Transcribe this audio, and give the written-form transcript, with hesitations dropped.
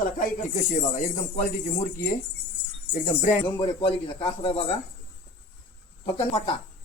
काही कशी आहे बघा, एकदम क्वालिटीची मुरकी आहे, एकदम ब्रँड नंबर आहे क्वालिटीचा कासरा आहे बघा. फक्त पट्टा.